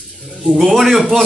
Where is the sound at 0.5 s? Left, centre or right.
Centre.